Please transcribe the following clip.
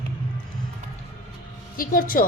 কি করছো?